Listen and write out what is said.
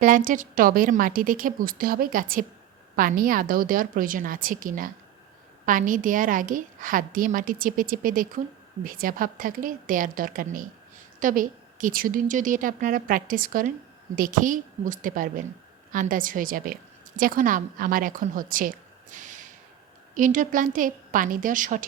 প্ল্যান্টের টবের মাটি দেখে বুঝতে হবে গাছে পানি আদৌ দেওয়ার প্রয়োজন আছে কি না। পানি দেওয়ার আগে হাত দিয়ে মাটি চেপে চেপে দেখুন, ভেজা ভাব থাকলে দেওয়ার দরকার নেই। তবে কিছুদিন যদি এটা আপনারা প্র্যাকটিস করেন, দেখেই বুঝতে পারবেন, আন্দাজ হয়ে যাবে। যখন আমার এখন হচ্ছে। ইনডোর প্লান্টে পানি দেওয়ার সঠিক।